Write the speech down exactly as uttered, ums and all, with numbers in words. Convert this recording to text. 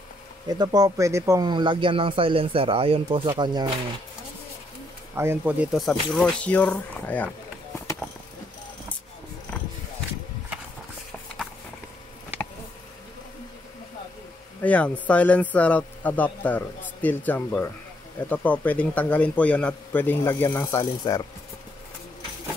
Ito po, pwede pong lagyan ng silencer ayon po sa kanyang, ayon po dito sa brochure. Ayan. Ayan, silencer adapter, steel chamber. Ito po, pwedeng tanggalin po yon at pwedeng lagyan ng silencer.